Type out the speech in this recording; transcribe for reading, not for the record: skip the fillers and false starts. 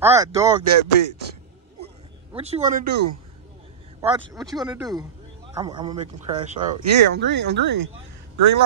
I dog that bitch. What you wanna do? Watch, what you wanna do? I'm gonna make him crash out. Yeah, I'm green. I'm green. Green light.